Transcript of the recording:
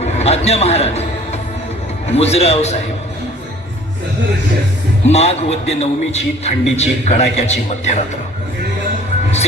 आज्ञा महाराज. मुजराव साहेब. माघ वद्य नवमीची थंडीची कडाक्याची मध्यरात्र.